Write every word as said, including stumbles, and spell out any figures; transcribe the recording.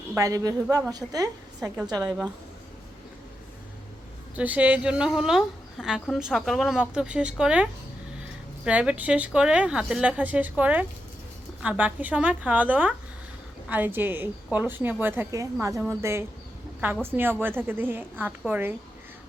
বাইরে বের হইবা, আমার সাথে সাইকেল চালাইবা। তো সেই জন্য হলো এখন সকালবেলা মক্তব শেষ করে, প্রাইভেট শেষ করে, হাতের লেখা শেষ করে, আর বাকি সময় খাওয়া দাওয়া। আর এই যে এই কলস নিয়ে বয়ে থাকে, মাঝে মধ্যে কাগজ নিয়েও বয়ে থাকে, দেখি আর্ট করে।